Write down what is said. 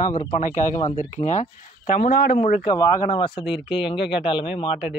விற்பனைக்காக வந்திருக்குங்க. தமிழ்நாடு முழுக்க வாகன வசதி இருக்குது. எங்கே கேட்டாலுமே மாட்டை.